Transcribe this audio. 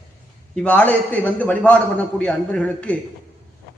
இவ்வாலயத்தை வந்து வழிபாடு பண்ணக்கூடிய அன்பர்களுக்கு.